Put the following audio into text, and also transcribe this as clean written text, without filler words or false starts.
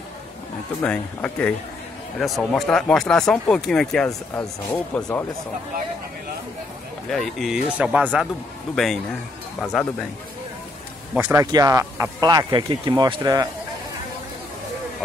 Muito bem, ok. Olha só, mostrar só um pouquinho aqui as roupas, olha só. Olha aí, isso é o Bazar do Bem, né? Bazar do Bem. Mostrar aqui a placa aqui que mostra.